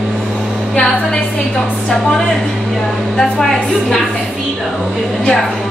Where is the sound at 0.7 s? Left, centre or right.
Centre.